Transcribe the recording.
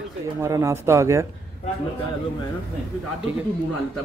ये हमारा नाश्ता आ गया, ठीक है।